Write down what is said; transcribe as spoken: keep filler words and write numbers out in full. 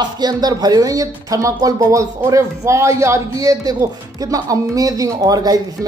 के अंदर भरे हुए हैं ये थर्माकोल बबल्स। और वाह यार ये देखो कितना अमेजिंग। और गाइस इसमें।